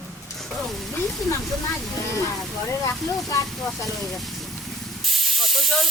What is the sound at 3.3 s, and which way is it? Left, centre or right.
Speech, left.